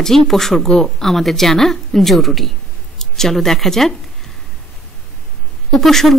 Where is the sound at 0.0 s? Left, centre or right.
Centre.